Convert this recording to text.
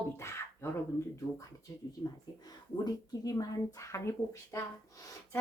여러분들 누구 가르쳐 주지 마세요. 우리끼리만 잘 해봅시다. 자.